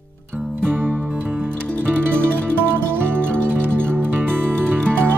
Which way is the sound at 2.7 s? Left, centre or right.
Right.